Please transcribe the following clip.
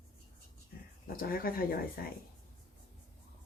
เราจะค่อยๆทยอยใส่